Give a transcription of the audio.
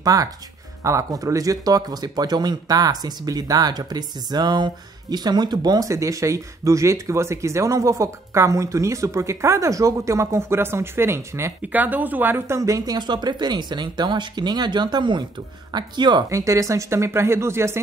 Impact. Ah lá, controles de toque, você pode aumentar a sensibilidade, a precisão. Isso é muito bom, você deixa aí do jeito que você quiser. Eu não vou focar muito nisso, porque cada jogo tem uma configuração diferente, né? E cada usuário também tem a sua preferência, né? Então acho que nem adianta muito. Aqui, ó, é interessante também para reduzir a